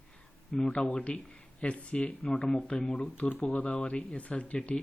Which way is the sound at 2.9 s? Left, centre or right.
Left.